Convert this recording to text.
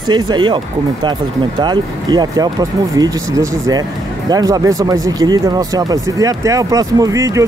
Vocês aí, ó, comentário, fazer comentário e até o próximo vídeo, se Deus quiser. Dai-nos a bênção, mãezinha querida, Nossa Senhora Aparecida, e até o próximo vídeo.